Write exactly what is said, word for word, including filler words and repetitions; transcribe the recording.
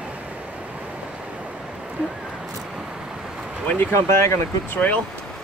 When you come back on a good trail,